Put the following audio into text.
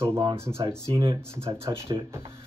So long since I've seen it, since I've touched it.